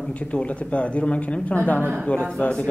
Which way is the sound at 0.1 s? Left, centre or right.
Left.